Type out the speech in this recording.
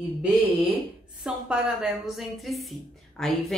E BE são paralelos entre si. Aí vem